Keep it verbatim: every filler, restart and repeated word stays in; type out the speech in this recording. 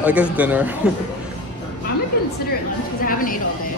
I guess dinner. I'm gonna consider it lunch because I haven't ate all day.